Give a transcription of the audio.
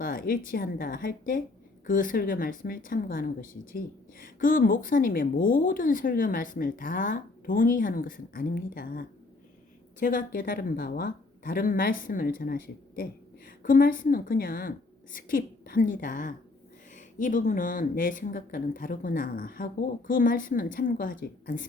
일치한다 할 때 그 설교 말씀을 참고하는 것이지 그 목사님의 모든 설교 말씀을 다 동의하는 것은 아닙니다. 제가 깨달은 바와 다른 말씀을 전하실 때 그 말씀은 그냥 스킵합니다. 이 부분은 내 생각과는 다르구나 하고 그 말씀은 참고하지 않습니다.